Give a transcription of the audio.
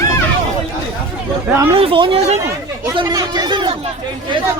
Ambulance phone చేశాను. ఒకసారి మీరు చేసాను.